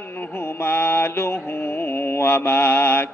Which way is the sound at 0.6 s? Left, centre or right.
Left.